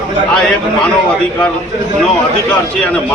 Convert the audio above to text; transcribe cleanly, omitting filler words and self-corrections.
આ એક માનવ અધિકારનો અધિકાર છે અને.